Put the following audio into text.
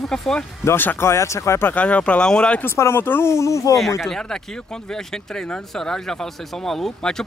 Fica forte. Dá uma chacoalhada, chacoalha pra cá, joga pra lá. Um horário que os paramotor não voam muito. A galera daqui, quando vê a gente treinando esse horário, já fala, vocês são malucos. Mas tipo,